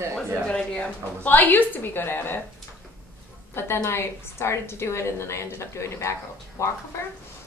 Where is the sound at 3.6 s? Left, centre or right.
Left.